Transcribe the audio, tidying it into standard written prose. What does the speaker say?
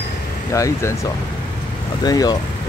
牙医诊所，这边有。